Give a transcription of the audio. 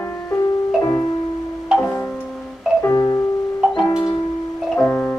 (no speech)